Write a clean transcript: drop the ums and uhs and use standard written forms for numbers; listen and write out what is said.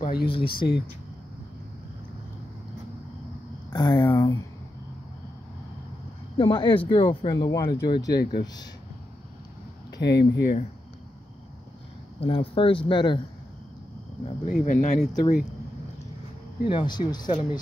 I usually see. You know, my ex-girlfriend, LaWanna Joy Jacobs, came here. When I first met her, I believe in 93, you know, she was telling me